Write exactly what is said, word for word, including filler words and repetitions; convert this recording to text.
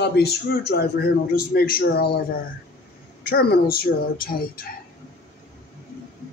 Hobby screwdriver here, and we'll just make sure all of our terminals here are tight.